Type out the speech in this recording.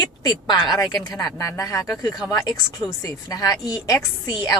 ติดปากอะไรกันขนาดนั้นนะคะ ก็คือคำว่า exclusive นะคะ E X C L.